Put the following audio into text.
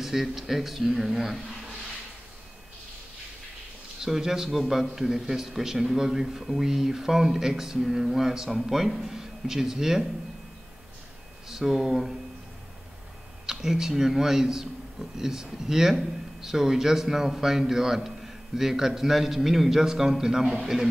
Set X union Y. So just go back to the first question, because we found X union Y at some point, which is here. So X union Y is here. So we just now find the what? The cardinality, meaning we just count the number of elements.